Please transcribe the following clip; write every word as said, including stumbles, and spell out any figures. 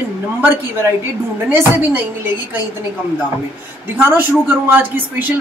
Number की variety ढूंढने से भी नहीं मिलेगी कहीं इतने कम दाम में। दिखाना शुरू करूंगा आज की स्पेशल।